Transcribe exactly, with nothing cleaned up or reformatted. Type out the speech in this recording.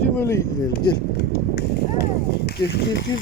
Öyle inelim gel. Gel gel gel.